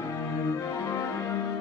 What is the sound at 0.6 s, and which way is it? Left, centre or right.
Music, left.